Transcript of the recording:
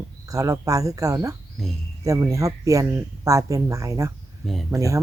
เขาเราปลาคือเก่าเนาะ แม่น แต่วันนี้เขาเปลี่ยนปลาเปลี่ยนหมายเนาะ แม่น วันนี้เขา